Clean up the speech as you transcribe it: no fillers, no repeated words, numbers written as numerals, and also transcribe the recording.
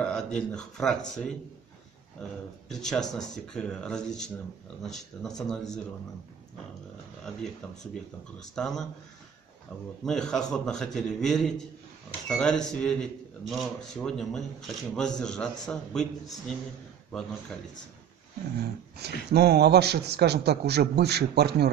Отдельных фракций, причастности к различным, значит, национализированным объектам, субъектам Кыргызстана. Вот. Мы охотно хотели верить, старались верить, но сегодня мы хотим воздержаться, быть с ними в одной коалиции. Ну, а ваши, скажем так, уже бывшие партнеры.